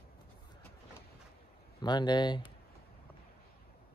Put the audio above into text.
Monday.